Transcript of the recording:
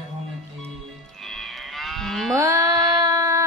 Ma.